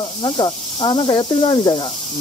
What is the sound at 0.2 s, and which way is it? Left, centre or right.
Speech, centre.